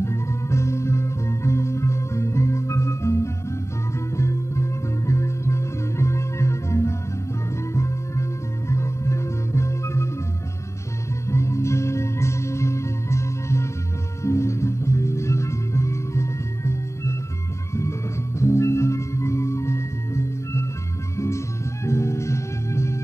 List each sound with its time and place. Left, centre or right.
0.0 s music: left
11.2 s music: left
18.4 s music: left